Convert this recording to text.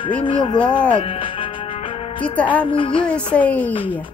Remio Vlog, Tita Ami USA.